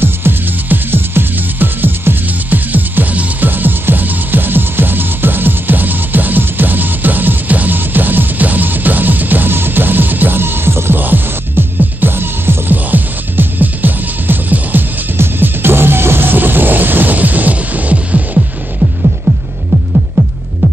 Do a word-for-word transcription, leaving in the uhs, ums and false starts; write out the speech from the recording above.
(no speech)